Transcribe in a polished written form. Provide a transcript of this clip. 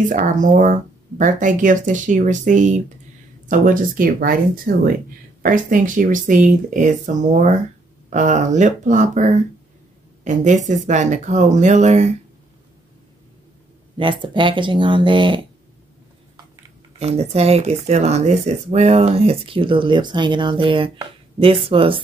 These are more birthday gifts that she received. So we'll just get right into it. First thing she received is some more lip plumper. And this is by Nicole Miller. That's the packaging on that. And the tag is still on this as well. It has cute little lips hanging on there. This was